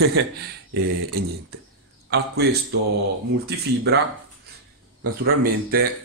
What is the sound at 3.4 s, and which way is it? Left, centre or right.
Speech, right.